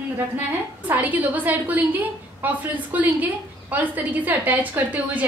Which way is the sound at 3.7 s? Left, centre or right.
Right.